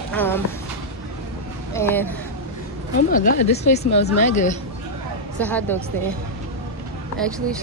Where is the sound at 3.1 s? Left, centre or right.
Left.